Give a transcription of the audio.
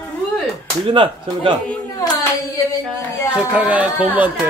유빈아, 저리 가. 이게 웬일이야. 조카가 고모한테.